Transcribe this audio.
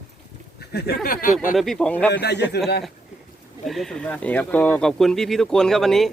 ฝึกมาโดยพี่ป๋องครับ ได้เยอะสุดนะ ได้เยอะสุดนะ นี่ครับก็ขอบคุณพี่ๆทุกคนครับวันนี้